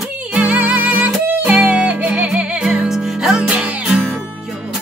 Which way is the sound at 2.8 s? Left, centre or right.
Centre.